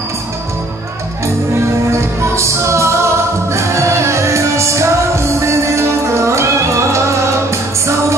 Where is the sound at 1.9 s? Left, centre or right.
Right.